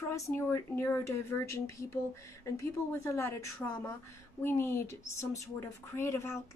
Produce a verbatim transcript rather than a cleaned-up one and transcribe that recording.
For us neuro- neurodivergent people and people with a lot of trauma, we need some sort of creative outlet.